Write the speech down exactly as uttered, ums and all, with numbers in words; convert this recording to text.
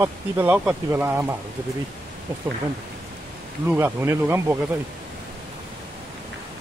कति बेला हो कति बेला आमाहरू चाहिँ फेरि यस्तो हुन्छ नि त, लुगा धुने लुगा पनि बोकेछ है।